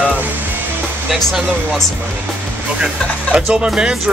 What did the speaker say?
Next time though, we want some money. Okay. I told my manager.